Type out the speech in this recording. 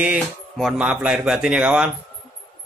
Mohon maaf lahir batin ya kawan.